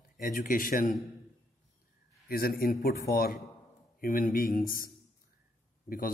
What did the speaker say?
Education is an input for human beings because